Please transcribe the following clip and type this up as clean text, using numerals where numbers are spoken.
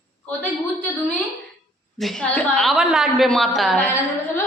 কোথায় ঘুরছো তুমি? আবার লাগবে মাথায়। চলো।